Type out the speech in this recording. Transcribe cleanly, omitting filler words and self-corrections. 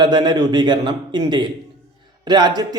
മൂലധന രൂപീകരണം ഇന്ത്യയിൽ. രാജ്യത്തെ.